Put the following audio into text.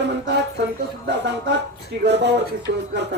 म्हणतात, संत सुद्धा सांगतात की गर्भावरती संस्कार.